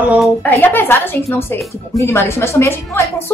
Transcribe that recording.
E apesar da gente não ser, tipo, minimalista, mas também a gente não é